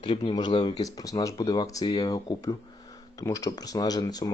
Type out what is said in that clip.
Потрібні, можливо, якийсь персонаж буде в акції, я його куплю, тому що персонажі на цьому.